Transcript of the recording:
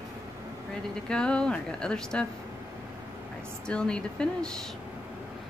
Ready to go. And I got other stuff I still need to finish.